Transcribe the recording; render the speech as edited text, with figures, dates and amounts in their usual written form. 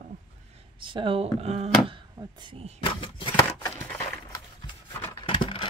So, let's see here.